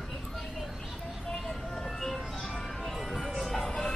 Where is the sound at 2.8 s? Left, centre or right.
Centre.